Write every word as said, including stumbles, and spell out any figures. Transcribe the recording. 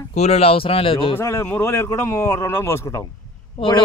కూలీలు అవసరం లేదు. అవసరం లేదు. మూడు రోజులు ఏరుకుంటాం, రెండు రోజులు మోసుకుంటాం.